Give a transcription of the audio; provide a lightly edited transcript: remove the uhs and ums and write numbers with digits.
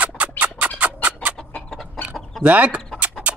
Zack.